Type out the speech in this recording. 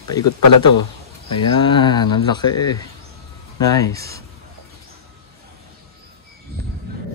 Paikot pala to. Ayan, ang laki. Nice.